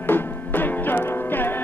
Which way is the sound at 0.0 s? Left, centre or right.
Left.